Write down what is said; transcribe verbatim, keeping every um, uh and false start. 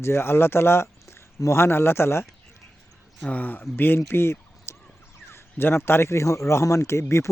যে আল্লাহ তালা, মহান আল্লাহ তালা বিএনপি জনাব তারেক রহমানকে বিপুল।